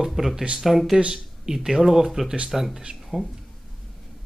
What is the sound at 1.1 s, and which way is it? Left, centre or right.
Speech, centre.